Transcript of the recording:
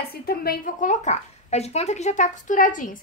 E também vou colocar. Faz de conta que já tá costuradinho.